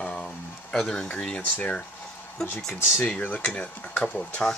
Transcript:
other ingredients there. As you can see, you're looking at a couple of